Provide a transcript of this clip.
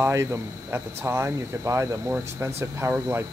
Buy them at the time. You could buy the more expensive Powerglide